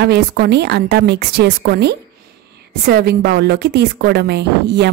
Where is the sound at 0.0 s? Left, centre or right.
Right.